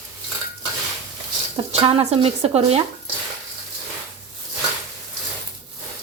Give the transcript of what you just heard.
तर छान असं मिक्स करूया.